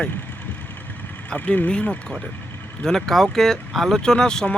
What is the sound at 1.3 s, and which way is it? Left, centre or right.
Speech, centre.